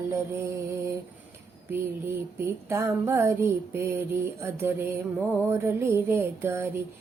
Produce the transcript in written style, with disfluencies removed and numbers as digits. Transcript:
રે. પીળી પીતાંબરી પેરી, અધરે મોરલી રે ધરી.